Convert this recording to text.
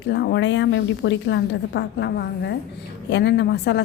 உடையாமல் எப்படி பொரிக்கலான்றதை பார்க்கலாம் வாங்க. என்னென்ன மசாலா.